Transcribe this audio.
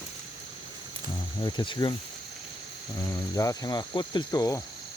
이렇게 지금 야생화 꽃들도.